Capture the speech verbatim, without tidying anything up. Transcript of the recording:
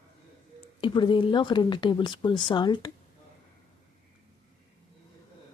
ఇప్పుడు దీనిలో ఒక రెండు table spoon salt.